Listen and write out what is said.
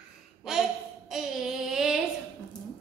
It is.